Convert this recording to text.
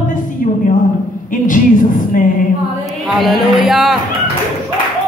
This union in Jesus' name. Hallelujah.